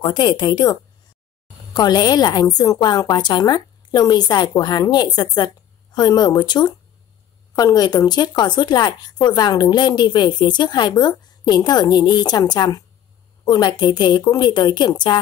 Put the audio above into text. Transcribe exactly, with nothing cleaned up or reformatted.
Có thể thấy được. Có lẽ là ánh dương quang quá chói mắt, lông mi dài của hắn nhẹ giật giật, hơi mở một chút. Con người Tống Chiết co rút lại, vội vàng đứng lên đi về phía trước hai bước, nín thở nhìn y chằm chằm. Ôn Mạch thấy thế cũng đi tới kiểm tra.